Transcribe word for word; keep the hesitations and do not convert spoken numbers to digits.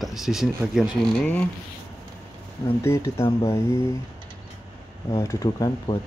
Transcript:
Di sini bagian sini nanti ditambahi uh, dudukan buat.